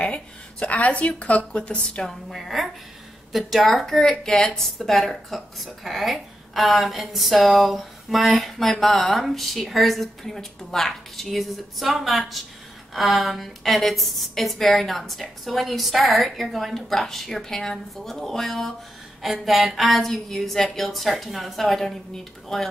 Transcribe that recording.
So as you cook with the stoneware, the darker it gets, the better it cooks, okay? And so my mom, hers is pretty much black. She uses it so much, and it's very nonstick. So when you start, you're going to brush your pan with a little oil, and then as you use it, you'll start to notice, oh, I don't even need to put oil.